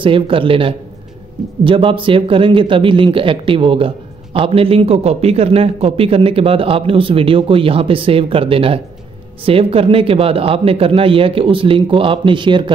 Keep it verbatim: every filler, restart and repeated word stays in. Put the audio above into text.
Save कर लेना है। जब आप सेव करेंगे तभी लिंक एक्टिव होगा। आपने लिंक को कॉपी करना है। कॉपी करने के बाद आपने उस वीडियो को यहाँ पे सेव कर देना है। सेव करने के बाद आपने करना यह है कि उस लिंक को आपने शेयर कर।